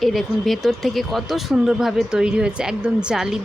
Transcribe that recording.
এই দেখুন ভেতর থেকে কত সুন্দরভাবে তৈরি হয়েছে, একদম জালি।